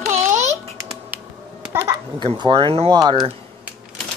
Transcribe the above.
Cake. You can pour in the water.